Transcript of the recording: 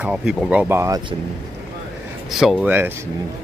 Call people robots and soulless and